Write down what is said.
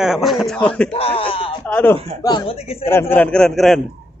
Mantap. Aduh. Bang, berarti keren, keren, keren, keren.